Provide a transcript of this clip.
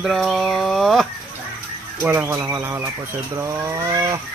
Hendro. Walah walah walah walah, Bos Hendro.